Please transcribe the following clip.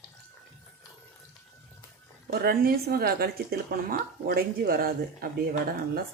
ஒரு 2 நிமிஷம் கழித்து திருப்பணுமா உடஞ்சி வராது. அப்படியே வடை நல்லா.